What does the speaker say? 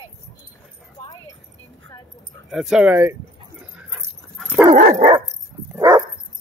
Quiet inside the That's all right.